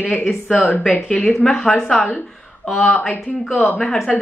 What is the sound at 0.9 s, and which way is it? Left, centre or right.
Speech, centre.